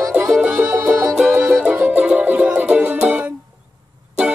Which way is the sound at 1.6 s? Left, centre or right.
Centre.